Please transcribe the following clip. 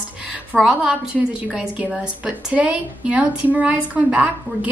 For all the opportunities that you guys give us. But today, you know, Team Mariah is coming back.